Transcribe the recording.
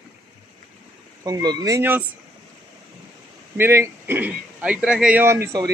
Con los niños. Miren, ahí traje yo a mi sobrino.